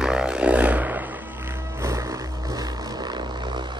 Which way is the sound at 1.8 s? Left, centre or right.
Right.